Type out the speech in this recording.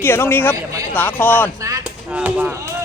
เกี่ยวตรงนี้ครับ สาคร ถ้าว่าง